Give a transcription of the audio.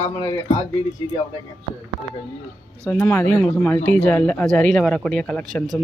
So இந்த மாதிரி உங்களுக்கு மல்டி ஜரியில் வரக்கூடிய கலெக்ஷன்ஸும்.